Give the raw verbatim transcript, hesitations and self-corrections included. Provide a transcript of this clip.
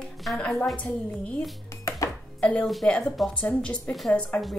And I like to leave a little bit at the bottom just because I really